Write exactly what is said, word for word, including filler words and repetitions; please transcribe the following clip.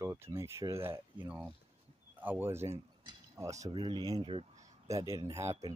To make sure that, you know, I wasn't uh, severely injured. That didn't happen.